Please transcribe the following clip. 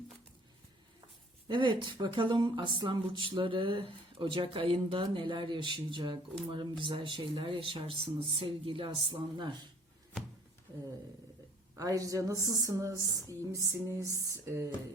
Evet, bakalım aslan burçları Ocak ayında neler yaşayacak. Umarım güzel şeyler yaşarsınız sevgili aslanlar. Ayrıca nasılsınız? İyi misiniz?